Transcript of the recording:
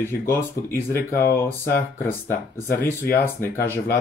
Ih je Gospod izrekao sa krsta. Zar nisu jasne, kaže.